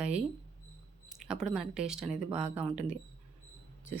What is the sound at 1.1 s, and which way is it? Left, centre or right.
Speech, centre.